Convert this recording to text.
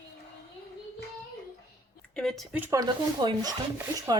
Evet, 3 bardak un koymuştum. 3 bardak.